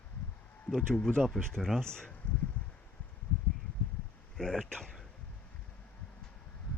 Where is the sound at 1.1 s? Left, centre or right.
Centre.